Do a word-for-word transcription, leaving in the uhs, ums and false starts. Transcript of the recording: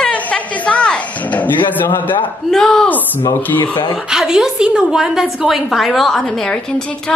What effect is that? You guys don't have that? No. Smoky effect? Have you seen the one that's going viral on American TikTok?